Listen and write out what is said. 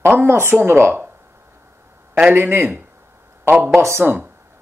Amma sonra Əlinin, Abbasın.